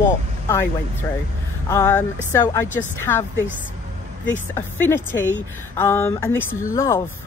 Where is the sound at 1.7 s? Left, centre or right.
Centre.